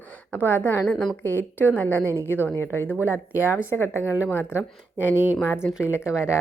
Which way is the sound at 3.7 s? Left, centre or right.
Left.